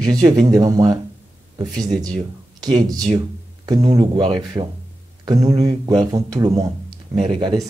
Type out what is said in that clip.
Jésus est venu devant moi, le Fils de Dieu, qui est Dieu, que nous le glorifions, que nous lui glorifions tout le monde. Mais regardez.